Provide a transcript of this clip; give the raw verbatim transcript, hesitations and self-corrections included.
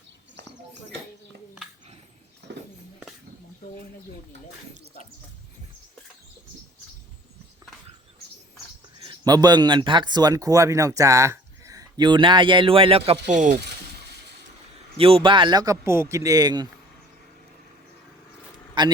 มาเบิ่งอันพักสวนครัวพี่น้องจ๋า อยู่หน้ายายรวยแล้วก็ปลูก อยู่บ้านแล้วก็ปลูกกินเอง